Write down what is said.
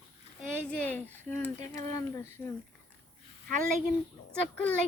এই যে শুন, টাকার গন্ধ শুন, হারলে কিন্তু চোখ খুললে।